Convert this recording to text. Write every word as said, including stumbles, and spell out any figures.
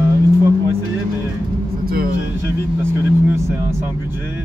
Une fois pour essayer, mais Ça te- j'évite parce que les pneus, c'est un, c'est un budget.